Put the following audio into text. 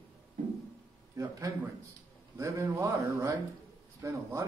Yeah, penguins live in water, right? Spend a lot